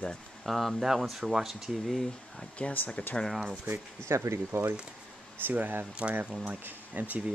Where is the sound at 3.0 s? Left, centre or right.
Left.